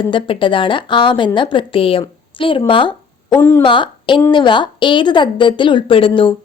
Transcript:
ബന്ധപ്പെട്ടതാണ് ആം എന്ന പ്രത്യയം. കുളിർമ, ഉണ്മ എന്നിവ ഏത് തദ്ധിതത്തിൽ ഉൾപ്പെടുന്നു?